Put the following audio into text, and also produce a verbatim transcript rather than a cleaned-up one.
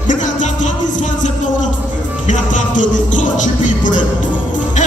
Me not talk to these fans them now, no. Me not talk to the country people them.